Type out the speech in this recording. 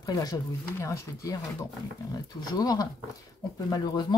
Après la jalousie, hein, je veux dire, bon, il y en a toujours. On peut malheureusement.